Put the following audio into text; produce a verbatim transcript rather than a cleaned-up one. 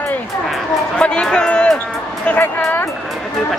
คนนี้คือคือใครคะ ก็คือ